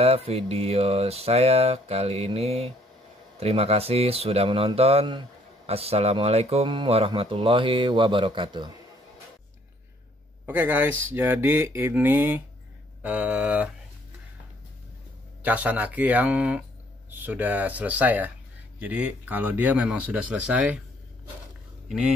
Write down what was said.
Video saya kali ini. Terima kasih sudah menonton. Assalamualaikum warahmatullahi wabarakatuh. Oke guys, jadi ini casan aki yang sudah selesai ya. Jadi kalau dia memang sudah selesai, ini.